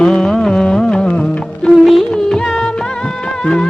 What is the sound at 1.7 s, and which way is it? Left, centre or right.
Music, centre.